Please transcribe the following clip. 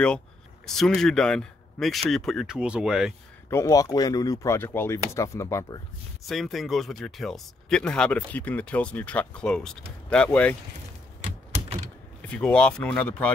As soon as you're done, make sure you put your tools away. Don't walk away into a new project while leaving stuff in the bumper. Same thing goes with your tills. Get in the habit of keeping the tills in your truck closed. That way, if you go off into another project,